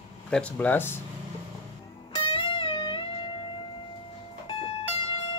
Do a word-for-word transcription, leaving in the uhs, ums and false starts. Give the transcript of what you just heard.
Fret sebelas.